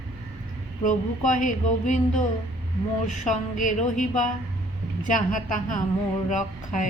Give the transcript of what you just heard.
প্রভু কহে গোবিন্দ মোর সঙ্গে রহিবা, যাহা তাহা মোর রক্ষায়।